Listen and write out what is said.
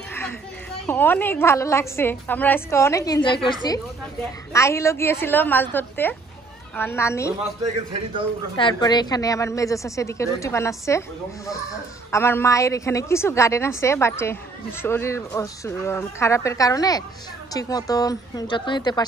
অনেক ভালো লাগছে, আমরা আজকে অনেক এনজয় করছি। আহিলও গিয়েছিল মাছ ধরতে, আমার নানি। তারপরে এখানে আমার মেজো চাচা এদিকে রুটি বানাচ্ছে। আমার মায়ের এখানে কিছু গার্ডেন আছে, বাট শরীর খারাপের কারণে ঠিক মতো যত্ন নিতে পারছে।